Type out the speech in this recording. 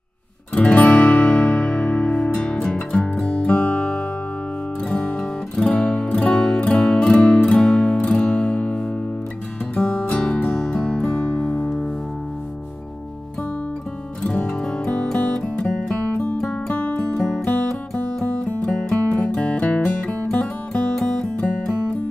(no speech)